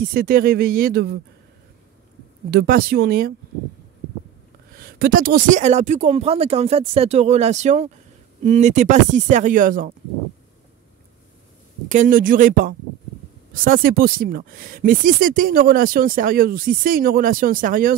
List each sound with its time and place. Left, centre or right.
0.0 s speech: right
2.5 s speech: right
4.7 s speech: right
11.9 s speech: right